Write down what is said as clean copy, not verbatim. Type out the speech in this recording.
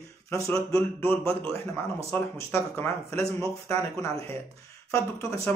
في نفس الوقت دول برضه إحنا معانا مصالح مشتركة معاهم، فلازم الموقف بتاعنا يكون على الحياد. فالدكتور هشام.